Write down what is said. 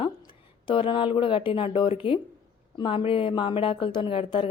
తోరణాలు కూడా కట్టిన డోర్కి మామిడాకులతో కడతారు.